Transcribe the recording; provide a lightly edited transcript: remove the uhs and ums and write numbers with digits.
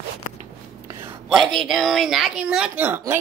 What you doing knocking my?